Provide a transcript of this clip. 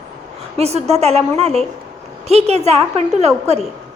मी सुद्धा त्याला म्हणाले, ठीक आहे जा, पण तू लवकर ये.